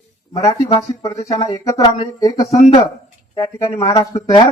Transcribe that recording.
मराठी भाषिक प्रदेशांना एकत्र आणून एकसंध त्या ठिकाणी महाराष्ट्र तयार.